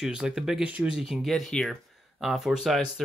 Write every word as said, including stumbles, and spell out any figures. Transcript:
Shoes, like the biggest shoes you can get here uh, for size.